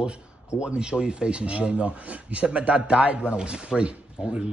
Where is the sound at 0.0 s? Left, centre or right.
Right.